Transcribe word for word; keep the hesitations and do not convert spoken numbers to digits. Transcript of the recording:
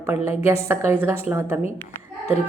पडलाय. गॅस सकाळीच घासला होता मी तरी.